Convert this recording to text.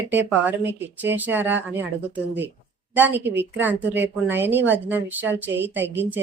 పెట్టే పవర్ మీకు ఇచ్చేశారా అని అడుగుతుంది. దానికి విక్రాంత్ రేపు నయని వదిన విశాల్ చేయి.